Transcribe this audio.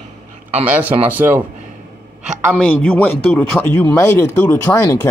I'm asking myself, I mean, you went through you made it through the training camp.